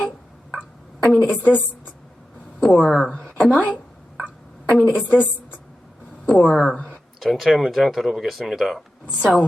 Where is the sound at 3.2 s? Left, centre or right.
Centre.